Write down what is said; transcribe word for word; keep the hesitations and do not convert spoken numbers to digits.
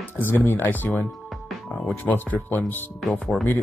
This is gonna be an Icy Wind, uh, which most Drifblims go for immediately.